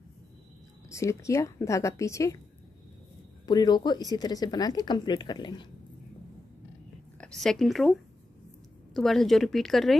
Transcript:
Slip किया, धागा पीछे, पूरी रो को इसी तरह से बना के कंप्लीट कर लेंगे। अब सेकंड रो दोबारा से जो रिपीट कर रहे हैं।